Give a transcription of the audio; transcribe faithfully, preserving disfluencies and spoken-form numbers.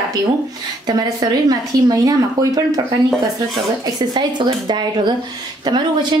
પીવું તમારા શરીરમાંથી મહિનામાં કોઈ પણ પ્રકારની કસરત વગર, એક્સરસાઇઝ વગર, ડાયટ વગર તમારું વજન.